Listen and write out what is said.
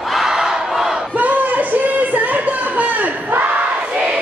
Faşîst Erdogan!